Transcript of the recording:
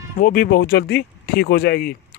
वो भी बहुत जल्दी ठीक हो जाएगी।